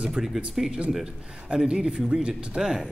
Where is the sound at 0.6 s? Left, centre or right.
Centre.